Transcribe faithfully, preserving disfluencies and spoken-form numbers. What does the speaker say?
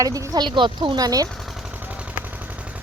চারিদিকে খালি গর্ত উনানের।